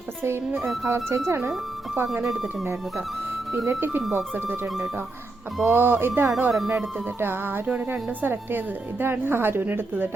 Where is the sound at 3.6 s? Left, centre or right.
Right.